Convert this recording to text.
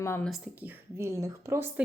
Нема в нас таких вільних просторів.